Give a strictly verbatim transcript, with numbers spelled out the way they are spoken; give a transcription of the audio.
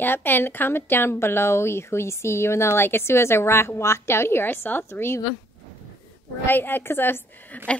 Yep, and comment down below who you see, even though, like, as soon as I walked out here, I saw three of them. Right, because I was, I